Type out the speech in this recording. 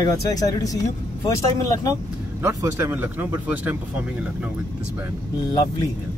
My God, so excited to see you. First time in Lucknow? Not first time in Lucknow, but first time performing in Lucknow with this band. Lovely. Yeah.